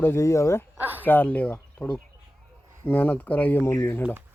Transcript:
આપણે જઈએ હવે ચાર લેવા, થોડુંક મહેનત કરાવીએ મમ્મીને. હેડો.